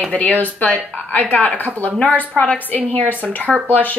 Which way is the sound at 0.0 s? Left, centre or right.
Left.